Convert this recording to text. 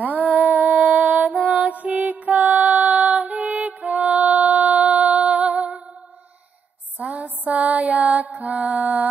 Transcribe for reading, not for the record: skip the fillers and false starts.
な光がささやか。